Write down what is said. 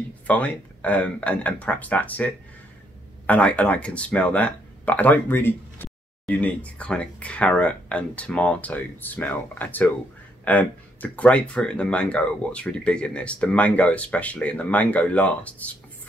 Vibe, and perhaps that's it. And I can smell that, but I don't really unique kind of carrot and tomato smell at all. The grapefruit and the mango are what's really big in this. The mango especially, and the mango lasts.